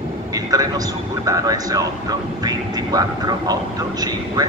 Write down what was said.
Il treno suburbano S8 24 85.